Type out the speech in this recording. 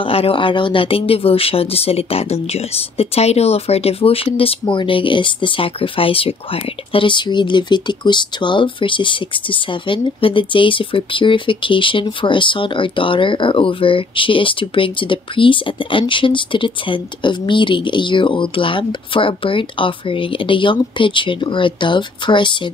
Ang araw-araw nating devotion sa salita ng Diyos. The title of our devotion this morning is The Sacrifice Required. Let us read Leviticus 12 verses 6 to 7. When the days of her purification for a son or daughter are over, she is to bring to the priest at the entrance to the tent of meeting a year-old lamb for a burnt offering and a young pigeon or a dove for a sin